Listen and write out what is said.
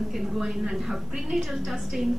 Can go in and have prenatal testing.